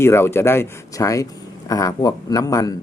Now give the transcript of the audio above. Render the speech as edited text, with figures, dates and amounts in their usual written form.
เราจะได้ใช้ พวกน้ำมัน